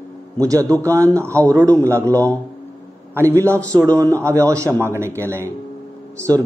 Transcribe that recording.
म्हज्या दुकान हांव रडूंक लागलो आनी विलाप सोडून हांवें अशें मागणें केलें.